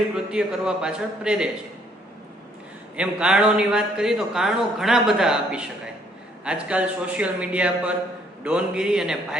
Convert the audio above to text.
કૃત્ય કરવા પાછળ પ્રેરે છે. એમ કારણોની વાત કરીએ તો કારણો ઘણા બધા આપી શકાય. આજકાલ સોશિયલ મીડિયા પર ડોનગીરી અને ભાઈ.